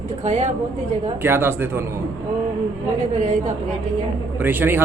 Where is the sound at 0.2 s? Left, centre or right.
Right.